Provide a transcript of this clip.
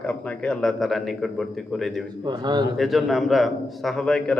আপনাকে আল্লাহ তাআলার নিকটবর্তী করে দেবে। এজন্য আমরা সাহাবায়ে।